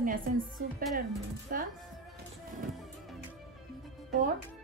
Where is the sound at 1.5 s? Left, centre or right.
Right.